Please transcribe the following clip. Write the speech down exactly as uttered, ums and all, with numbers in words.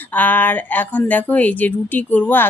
আর এখন দেখো এই যে রুটি করব।